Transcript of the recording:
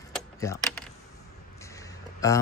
Ja.